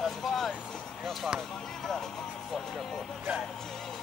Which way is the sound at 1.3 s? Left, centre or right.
Centre.